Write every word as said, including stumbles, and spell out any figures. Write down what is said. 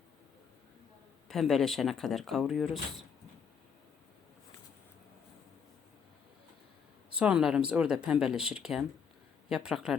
Pembeleşene kadar kavuruyoruz. Soğanlarımız orada pembeleşirken yapraklar.